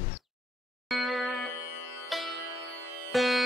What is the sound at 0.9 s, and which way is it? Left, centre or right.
Music, centre.